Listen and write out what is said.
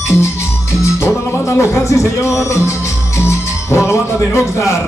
Toda la banda local, sí señor. Toda la banda de Oxnard.